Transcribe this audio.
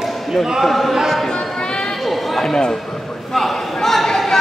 You know he could have put his kid. I know.